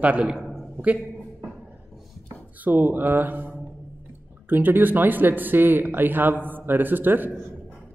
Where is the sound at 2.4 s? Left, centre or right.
Right.